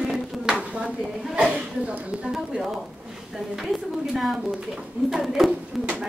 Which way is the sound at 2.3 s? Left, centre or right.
Centre.